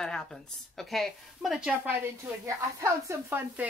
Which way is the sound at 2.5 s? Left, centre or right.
Right.